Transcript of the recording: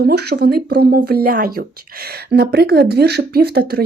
Тому що вони промовляють. Наприклад, «Двір шипів та